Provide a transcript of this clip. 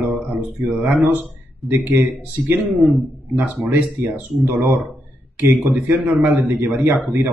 A los ciudadanos de que si tienen unas molestias, un dolor, que en condiciones normales les llevaría a acudir a